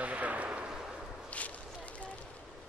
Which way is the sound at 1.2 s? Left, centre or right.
Left.